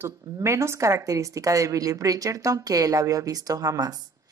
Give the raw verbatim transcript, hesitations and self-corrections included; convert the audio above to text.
Menos característica de Billy Bridgerton que él había visto jamás.